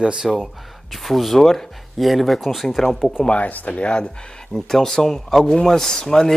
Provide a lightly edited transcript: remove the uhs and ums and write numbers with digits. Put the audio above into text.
Seu difusor e aí ele vai concentrar um pouco mais, tá ligado? Então são algumas maneiras.